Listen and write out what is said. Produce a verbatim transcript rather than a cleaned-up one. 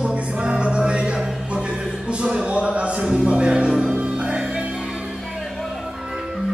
Porque se van a acordar de ella, porque se puso de moda hace un par de años, ¿verdad?